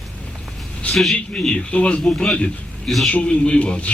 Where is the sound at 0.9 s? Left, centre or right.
Centre.